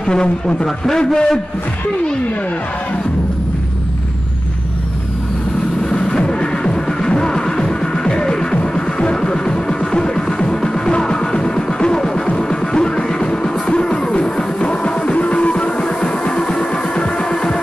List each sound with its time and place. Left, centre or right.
0.0 s a man's voice: left
5.9 s music: centre